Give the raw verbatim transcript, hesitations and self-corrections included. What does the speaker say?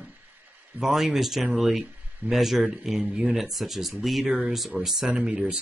Volume is generally measured in units such as liters or centimeters.